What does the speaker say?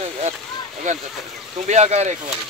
Agan, tumbiya ka re ko.